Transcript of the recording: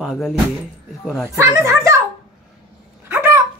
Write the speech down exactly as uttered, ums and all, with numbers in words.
पागल ही है, इसको रांची। सामने से हट जाओ, हटो।